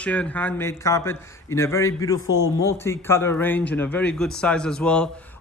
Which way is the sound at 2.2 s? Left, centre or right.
Left.